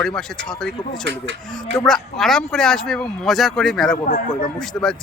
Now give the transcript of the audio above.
মাসের 6 তারিখ অবধি চলবে। তোমরা আরাম করে আসবে এবং মজা করে মেলা উপভোগ করবে। মুর্শিদাবাদ।